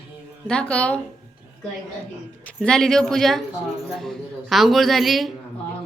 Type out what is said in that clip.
दाखव. झाली देवपूजा? आंघोळ झाली?